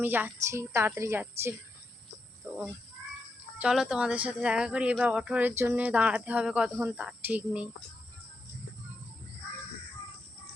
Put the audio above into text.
আমি যাচ্ছি, তাড়াতাড়ি যাচ্ছি। তো চলো তোমাদের সাথে দেখা করি। এবার অটোর জন্য দাঁড়াতে হবে কতক্ষণ তার ঠিক নেই।